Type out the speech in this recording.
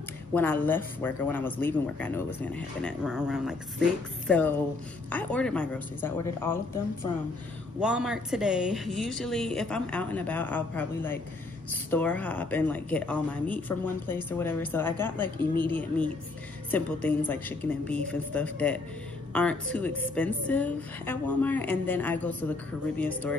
When I left work, or when I was leaving work, I knew it was gonna happen at around like 6. So I ordered my groceries. I ordered all of them from Walmart today. Usually if I'm out and about, I'll probably like store hop and like get all my meat from one place or whatever. So I got like immediate meats, simple things like chicken and beef and stuff that aren't too expensive at Walmart. And then I go to the Caribbean store.